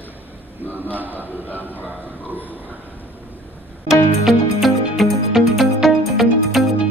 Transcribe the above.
Nana Addo Dankwa Akufo-Addo.